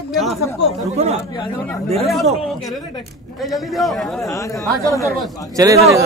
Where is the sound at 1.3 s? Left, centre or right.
Centre.